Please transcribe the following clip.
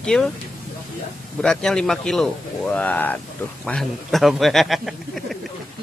Kecil, beratnya 5 kilo. Waduh, mantap.